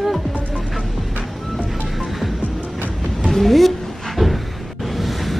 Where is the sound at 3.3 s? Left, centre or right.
Centre.